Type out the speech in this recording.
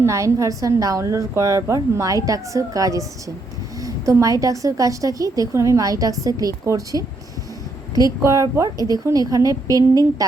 9 version download করার পর মাই টাস্কের কাজ এসেছে। তো মাই টাস্কের কাজটা কি দেখুন, আমি মাই টাস্কে ক্লিক করছি। ক্লিক করার পর দেখুন এখানে পেন্ডিং।